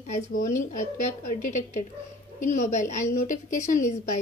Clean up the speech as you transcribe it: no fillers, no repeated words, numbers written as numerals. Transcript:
As warning earthquake are detected in mobile and notification is by.